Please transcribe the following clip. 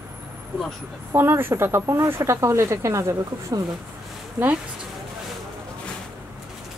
1500 টাকা। 1500 টাকা। 1500 টাকা হলে এটা কেনা যাবে, খুব সুন্দর। নেক্সট।